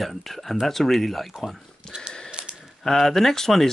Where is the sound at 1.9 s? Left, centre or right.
Centre.